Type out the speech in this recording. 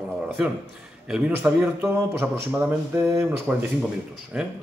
Una valoración. El vino está abierto pues aproximadamente unos 45 minutos, ¿eh?